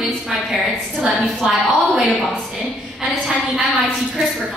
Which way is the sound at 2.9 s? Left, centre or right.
Centre.